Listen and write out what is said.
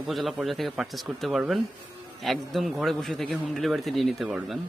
উপজেলা পর্যায় থেকে পারচেস করতে পারবেন, একদম ঘরে বসে থেকে হোম ডেলিভারিতে নিয়ে নিতে পারবেন।